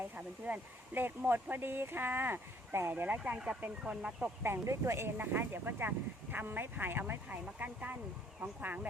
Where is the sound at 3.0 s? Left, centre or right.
Right.